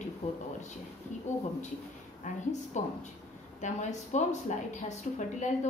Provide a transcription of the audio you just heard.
24 अवर्सची आहे. ही ओव्हमची आणि ही स्पर्मची. त्यामुळे स्पर्म्सला it has to fertilize the.